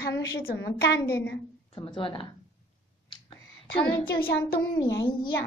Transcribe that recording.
他们是怎么干的呢？怎么做的？他们就像冬眠一样。